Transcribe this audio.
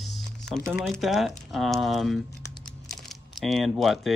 Something like that. And what,